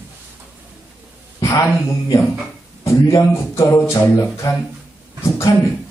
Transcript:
반문명, 불량 국가로 전락한 북한을.